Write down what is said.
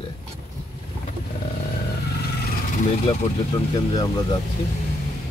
মেঘলা পর্যটন কেন্দ্রে আমরা যাচ্ছি।